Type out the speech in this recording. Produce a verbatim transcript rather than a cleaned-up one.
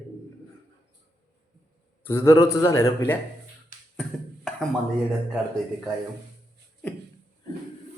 तुझं दररोजचं झालंय रे पिल्या, मला येड्यात काढतंय ते कायम.